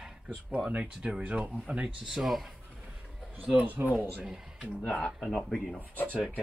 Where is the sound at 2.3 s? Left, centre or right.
Centre.